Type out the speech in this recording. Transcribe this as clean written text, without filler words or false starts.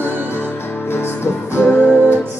It's the third.